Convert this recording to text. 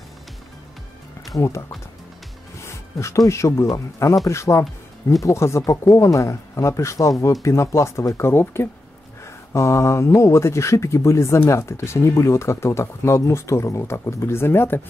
Вот так вот. Что еще было? Она пришла неплохо запакованная, она пришла в пенопластовой коробке, но вот эти шипики были замяты, то есть они были вот как-то вот так вот на одну сторону, вот так вот были замяты.